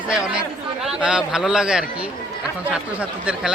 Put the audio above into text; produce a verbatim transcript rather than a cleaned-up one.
অনেক আহ, ভালো লাগে আর কি। এখন ছাত্রছাত্রীদের খেলা।